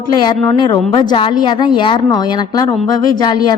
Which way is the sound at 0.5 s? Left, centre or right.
Centre.